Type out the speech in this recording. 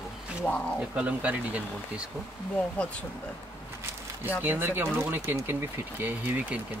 वाह, ये कलमकारी डिजाइन बोलते हैं इसको। बहुत सुंदर। इसके अंदर के हम लोगों ने can can भी फिट किया है, heavy can can.